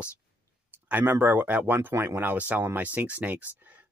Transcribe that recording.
I remember at one point when I was selling my sink snakes,